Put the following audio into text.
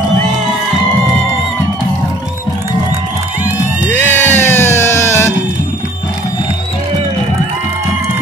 Yeah.